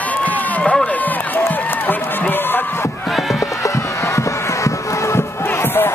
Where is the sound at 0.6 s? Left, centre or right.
Centre.